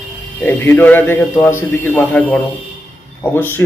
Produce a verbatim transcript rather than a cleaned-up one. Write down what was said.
এই ভিডিওটা দেখে তোহা সিদ্দিকির মাথা গরম অবশ্যই।